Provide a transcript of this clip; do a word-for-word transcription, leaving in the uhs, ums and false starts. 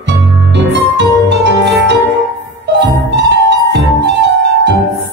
(no speech)